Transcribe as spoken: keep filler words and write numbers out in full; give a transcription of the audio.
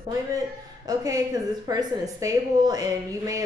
Disappointment, okay, because this person is stable and you may